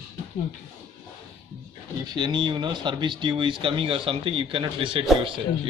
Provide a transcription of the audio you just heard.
Okay. If any, you know, service due is coming or something, you cannot reset yourself.